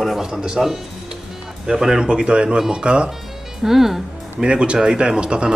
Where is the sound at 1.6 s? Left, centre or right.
Right.